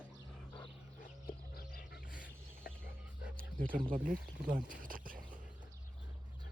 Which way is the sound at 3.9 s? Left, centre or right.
Right.